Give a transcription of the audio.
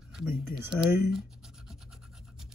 26.